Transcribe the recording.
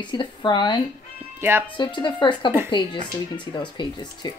You see the front? Yep. Flip to the first couple pages so we can see those pages too.